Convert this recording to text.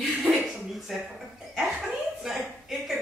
Ik zal niet zeggen. Echt niet? Nee, ik.